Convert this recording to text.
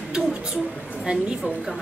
Tombontsoa ny vahoaka.